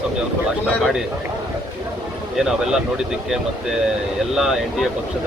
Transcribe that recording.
ಅವರು ಭಾಷಣ ಮಾಡಿ ಏನು ಅವೆಲ್ಲ ನೋಡಿದ್ದಕ್ಕೆ ಮತ್ತು ಎಲ್ಲ NDA ಪಕ್ಷದ.